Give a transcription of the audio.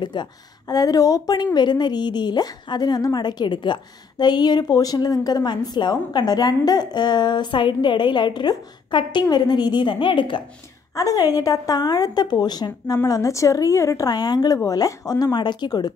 എടുക്കുക. അതായത് ഒരു ഓപ്പണിംഗ് വരുന്ന രീതിയിൽ അതിനൊന്ന് മടക്കിയെടുക്കുക. ഈ ഒരു പോർഷനിൽ നിങ്ങൾക്കത് മനസ്സിലാവും. കണ്ടോ, രണ്ട് സൈഡിന്റെ ഇടയിലായിട്ടൊരു കട്ടിങ് വരുന്ന രീതിയിൽ തന്നെ എടുക്കുക. അത് കഴിഞ്ഞിട്ട് ആ താഴത്തെ പോർഷൻ നമ്മളൊന്ന് ചെറിയൊരു ട്രയാങ്കിൾ പോലെ ഒന്ന് മടക്കി കൊടുക്കുക.